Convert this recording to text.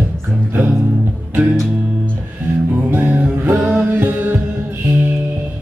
Когда ты умираешь.